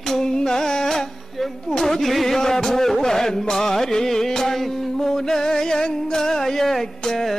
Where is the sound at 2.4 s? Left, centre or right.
Centre.